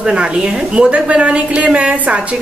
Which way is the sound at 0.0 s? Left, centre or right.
Centre.